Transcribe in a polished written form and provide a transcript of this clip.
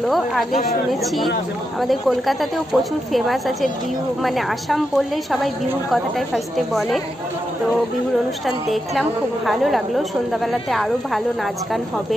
আগে শুনেছি আমাদের কলকাতাতেও প্রচুর ফেমাস আছে বিহু, মানে আসাম বললেই সবাই বিহুর কথাটাই ফার্স্টে বলে। তো বিহুর অনুষ্ঠান দেখলাম, খুব ভালো লাগলো। সন্ধ্যাবেলাতে আরও ভালো নাচ গান হবে।